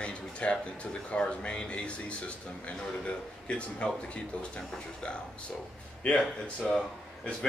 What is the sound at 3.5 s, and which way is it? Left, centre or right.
Speech, left.